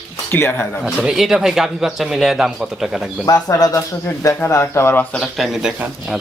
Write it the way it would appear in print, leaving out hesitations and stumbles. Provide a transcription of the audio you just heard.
Clear হয়ে যাবে। আচ্ছা ভাই, এটা ভাই গাভী বাচ্চা মিলে দাম কত টাকা রাখবেন? বাচ্চাটা দর্শকের দেখান, আর একটা আবার বাচ্চাটা টাইনে দেখান।